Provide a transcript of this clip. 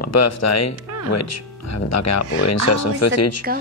My birthday, which I haven't dug out, but we'll insert some footage.